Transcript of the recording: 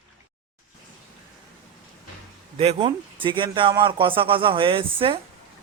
দেখুন চিকেনটা আমার কষা কষা হয়ে এসছে।